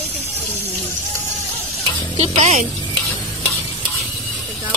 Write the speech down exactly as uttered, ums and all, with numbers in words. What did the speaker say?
Cepat.